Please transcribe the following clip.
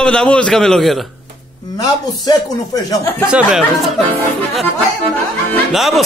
Nome da música, Milongueira? Nabo seco no feijão. Isso mesmo. Nabo.